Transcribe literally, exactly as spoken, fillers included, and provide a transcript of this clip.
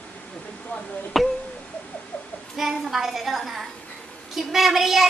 เป็นก้อนเลย แม่สบายใจได้แล้วนะ คลิปแม่ไม่ได้แย่